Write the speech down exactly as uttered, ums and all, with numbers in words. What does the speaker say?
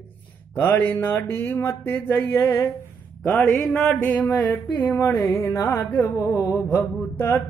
काली नाडी मत जाइए, काली नाडी में पीवणे नाग वो भभूता।